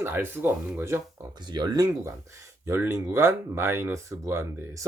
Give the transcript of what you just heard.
알 수가 없는 거죠. 그래서 열린 구간 마이너스 무한대에서.